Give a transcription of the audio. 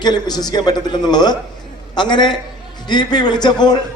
ഒരിക്കലും വിശ്വസിക്കാൻ പറ്റത്തില്ലെന്നുള്ളത്. അങ്ങനെ GP വിളിച്ചപ്പോൾ.